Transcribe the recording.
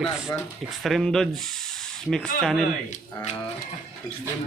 Extreme Dodge Mix Channel. Extreme.